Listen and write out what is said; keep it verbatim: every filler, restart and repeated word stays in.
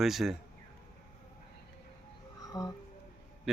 হয়েছে? হ্যাঁ।